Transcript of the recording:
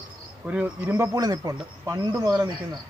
ഒരു ഇരുമ്പപ്പുളി നിപ്പുണ്ട്, പണ്ട് മുതലേ നിൽക്കുന്ന.